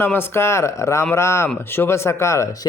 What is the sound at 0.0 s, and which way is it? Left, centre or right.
Speech, left.